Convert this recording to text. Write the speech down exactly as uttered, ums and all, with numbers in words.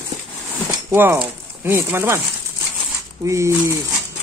Wow, nih teman-teman. Wih.